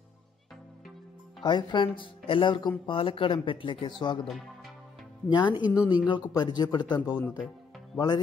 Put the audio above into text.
Hi friends, എല്ലാവർക്കും പാലക്കാടൻ പെറ്റിലേക്ക് സ്വാഗതം. ഞാൻ ഇന്നു നിങ്ങൾക്ക് പരിചയപ്പെടുത്താൻ പോകുന്നത് വളരെ